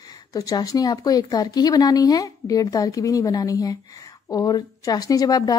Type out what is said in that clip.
तो चाशनी आपको एक तार की ही बनानी है, 1.5 तार की भी नहीं बनानी है। और चाशनी जब आप डाल